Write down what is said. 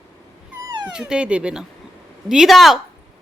কিছুতেই দেবে না, দিয়ে দাও।